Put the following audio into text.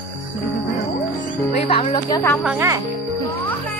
Vi phạm luật giao thông rồi nghe.